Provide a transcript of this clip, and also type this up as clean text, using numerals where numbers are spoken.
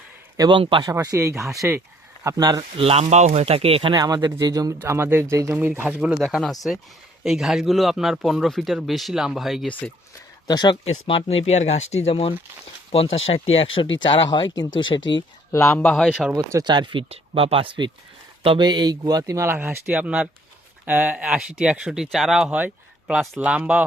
এবং পাশাপাশি এই ঘাসে আপনার লম্বাও হয়ে থাকে। এখানে আমাদের যেই জমির ঘাসগুলো দেখানো হচ্ছে, এই ঘাসগুলো আপনার 15 ফিটের বেশি লম্বা হয়ে গেছে। দর্শক, স্মার্ট নেপিয়ার ঘাসটি যেমন 50-60টি 100টি চারা হয়, কিন্তু সেটি লম্বা হয় সর্বোচ্চ 4 ফিট বা 5 ফিট। তবে এই গুয়াতেমালা ঘাসটি আপনার 80টি 100টি চারাও হয়, প্লাস লম্বাও।